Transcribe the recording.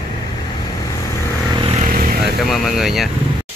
Rồi, cảm ơn mọi người nha.